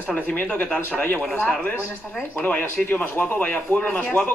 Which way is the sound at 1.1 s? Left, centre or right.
Centre.